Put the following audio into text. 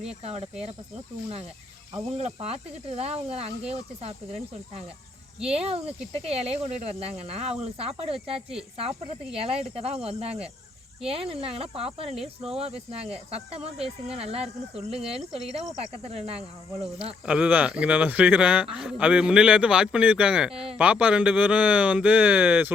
அக்காவோட பேர பசங்க தூங்குனாங்க. அவங்கள பார்த்துக்கிட்டு தான் அவங்க அங்கேயே வச்சு சாப்பிட்டுக்கிறேன்னு சொல்லிட்டாங்க. ஏன் அவங்க கிட்டக்க இலைய கொண்டுகிட்டு வந்தாங்கன்னா, அவங்களுக்கு சாப்பாடு வச்சாச்சு, சாப்பிட்றதுக்கு இலை எடுக்க தான் அவங்க வந்தாங்க. ஏன் நின்னாங்கன்னா, பாப்பா ரெண்டு பேரும் ஸ்லோவாக பேசுனாங்க. சத்தமாக பேசுங்க, நல்லா இருக்குன்னு சொல்லுங்கன்னு சொல்லிட்டு அவங்க பக்கத்தில் நின்னாங்க. அவ்வளவுதான். அதுதான் இங்கே நான் சொல்லிக்கிறேன். அது முன்னில வாட்ச் பண்ணியிருக்காங்க. பாப்பா ரெண்டு பேரும் வந்து.